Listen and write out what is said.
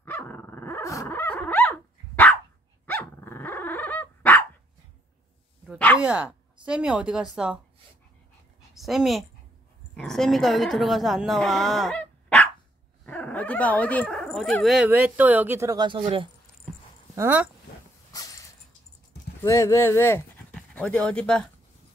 로또야, 쌤이 어디 갔어? 쌤이가 여기 들어가서 안 나와. 어디 봐, 어디, 왜 또 여기 들어가서 그래? 어? 왜? 어디 봐.